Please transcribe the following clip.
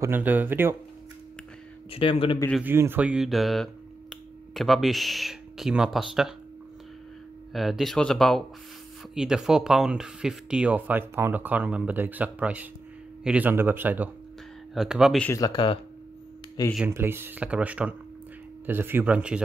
Another video. Today I'm going to be reviewing for you the Kebabish Keema pasta. This was about either £4.50 or £5, I can't remember the exact price. It is on the website though. Kebabish is like a Asian place, it's like a restaurant. There's a few branches.